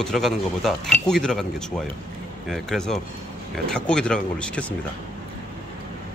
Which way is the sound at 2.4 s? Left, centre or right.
Centre.